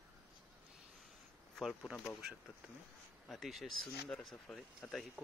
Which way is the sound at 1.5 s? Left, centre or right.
Centre.